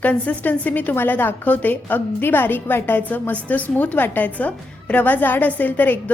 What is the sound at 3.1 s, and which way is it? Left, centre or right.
A woman's voice, left.